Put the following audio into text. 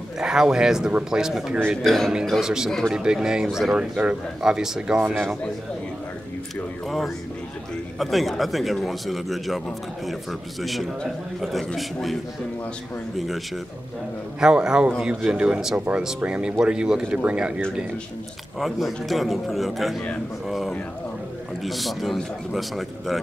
How has the replacement period been? I mean, those are some pretty big names that are obviously gone now. You feel you're where you need to be? I think everyone's doing a great job of competing for a position. I think we should be in good shape. How have you been doing so far this spring? I mean, what are you looking to bring out in your game? I think I'm doing pretty okay. I'm just doing the best that I